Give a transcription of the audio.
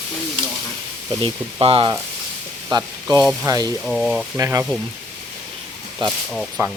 ตอนนี้คุณป้า ตัดกอไผ่ออกนะครับผม ตัดออกฝั่ง